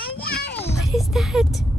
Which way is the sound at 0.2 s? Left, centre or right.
Left.